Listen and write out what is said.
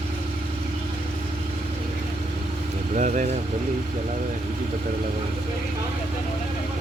ಬಿಡೋದೇ ಬರ್ಲಿ ಈಚೆ, ಎಲ್ಲರೂ ಈಚೆಗೆ ಬರ್ತಾರಲ್ಲ.